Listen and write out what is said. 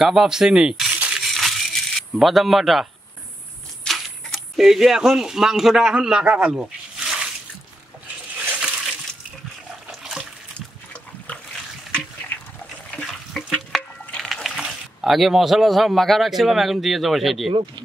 কাবাব চিনি, বাদাম বাটা। এই যে এখন মাংসটা এখন মাখা ফেলবো। আগে মশলা সব মাখা রাখছিলাম, এখন দিয়ে দেবো সেটি।